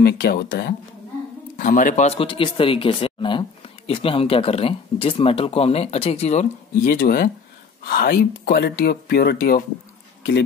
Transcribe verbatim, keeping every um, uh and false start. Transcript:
में क्या होता है, हमारे पास कुछ इस तरीके से है। इसमें हम क्या कर रहे हैं, जिस मेटल को हमने, अच्छा एक चीज और, ये जो है high quality of purity of के लिए।